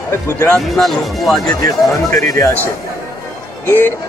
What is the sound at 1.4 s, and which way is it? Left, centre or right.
Speech, left.